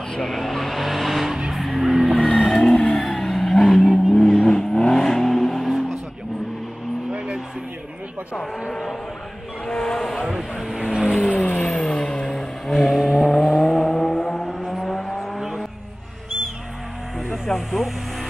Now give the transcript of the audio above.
Ça, c'est Anto.